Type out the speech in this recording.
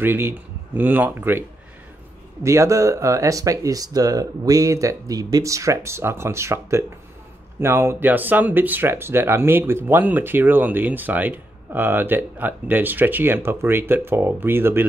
Really not great. The other aspect is the way that the bib straps are constructed. Now, there are some bib straps that are made with one material on the inside that is stretchy and perforated for breathability.